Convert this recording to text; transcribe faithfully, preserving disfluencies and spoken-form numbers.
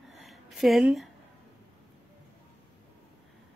Fill.